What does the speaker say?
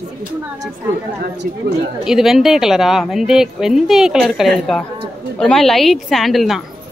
இது வெந்தய கலரா? வெந்தய கலர் கிடையாதுக்கா, ஒரு மாதிரி லைட் சாண்டில் தான்.